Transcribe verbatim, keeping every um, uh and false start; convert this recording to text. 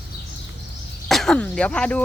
เดี๋ยวพาดู